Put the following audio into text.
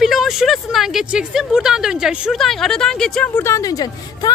Bloğun şurasından geçeceksin, buradan döneceksin. Şuradan aradan geçen, buradan döneceksin. Tam.